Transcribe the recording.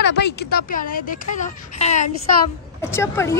भाई कितना प्यारा है, देखा है ना, हैंडसम। अच्छा पड़ी।